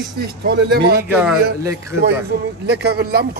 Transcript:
Richtig tolle Lämmer. Mega leckere Guck mal, hier so eine leckere Lamm.